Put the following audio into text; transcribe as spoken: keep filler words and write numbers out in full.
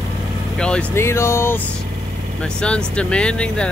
Got all these needles. My son's demanding that